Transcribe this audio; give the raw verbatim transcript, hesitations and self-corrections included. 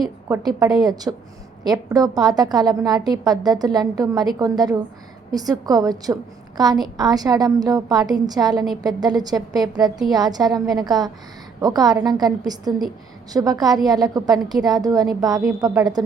కొట్టిపడేయొచ్చు. ఎప్పుడో పాతకాలం నాటి పద్ధతులంటూ మరికొందరు విసుక్కోవచ్చు. కానీ ఆషాఢంలో పాటించాలని పెద్దలు చెప్పే ప్రతి ఆచారం వెనుక ఓ కారణం కనిపిస్తుంది. శుభకార్యాలకు పనికిరాదు అని భావింపబడుతున్న.